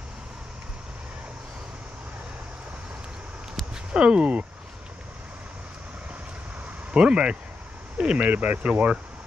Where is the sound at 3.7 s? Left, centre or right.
Centre.